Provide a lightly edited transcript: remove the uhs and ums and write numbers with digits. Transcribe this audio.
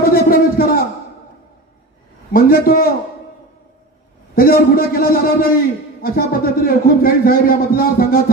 प्रवेश करा, म्हणजे तो त्याच्यावर गुन्हा केला जाणार नाही. अशा पद्धतीने हुकुमशाही साहेब या मतदारसंघात.